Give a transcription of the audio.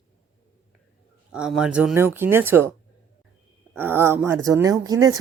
আমার জন্যেও কিনেছ? আমার জন্যেও কিনেছ?